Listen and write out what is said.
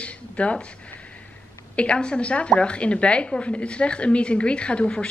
Dat ik aanstaande zaterdag in de Bijenkorf in Utrecht een meet and greet ga doen voor